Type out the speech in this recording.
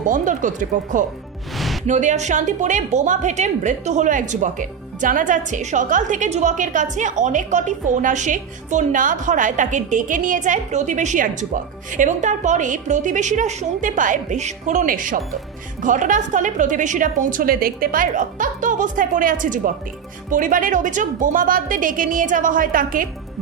বন্দর কর্তৃপক্ষ। নদিয়ার শান্তিপুরে বোমা ফেটে মৃত্যু হলো এক যুবকের। জানা যাচ্ছে, সকাল থেকে যুবকের কাছে অনেক কটি ফোন আসে। ফোন না ধরায় তাকে ডেকে নিয়ে যায় প্রতিবেশী এক যুবক এবং তারপরেই প্রতিবেশীরা শুনতে পায় বিস্ফোরণের শব্দ। ঘটনাস্থলে প্রতিবেশীরা পৌঁছলে দেখতে পায় রক্তাক্ত অবস্থায় পড়ে আছে যুবকটি। পরিবারের অভিযোগ, বোমা বাঁধতে ডেকে নিয়ে যাওয়া হয় তাকে।